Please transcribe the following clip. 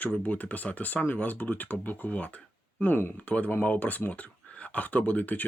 Ви будете писати самі, вас будуть, типу, блокувати. Ну, давати вам мало просмотрів. А хто буде йти?